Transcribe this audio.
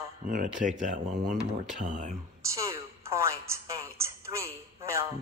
I'm going to take that one one more time. 2.83 mil.